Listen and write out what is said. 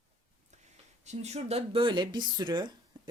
Şimdi şurada böyle bir sürü